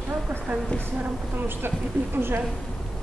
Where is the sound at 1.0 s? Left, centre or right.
Right.